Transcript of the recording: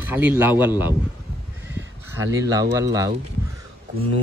খালি লাউ আর লাউ, খালি লাউ আর লাউ, কুনু।